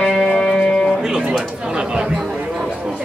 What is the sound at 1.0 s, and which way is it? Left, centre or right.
Music, centre.